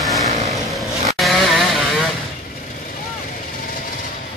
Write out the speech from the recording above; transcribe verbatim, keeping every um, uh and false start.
(no speech)